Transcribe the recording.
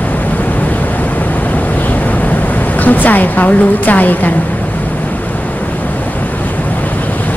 เข้าใจเขารู้ใจกัน